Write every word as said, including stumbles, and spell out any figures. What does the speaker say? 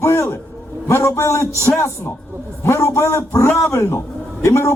Робили. Ми робили чесно, ми робили правильно. І ми робили.